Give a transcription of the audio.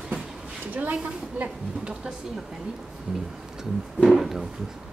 Did you lie down? Let doctor see your belly. Turn down first.